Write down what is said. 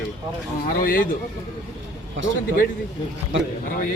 65. బయటికి. 60.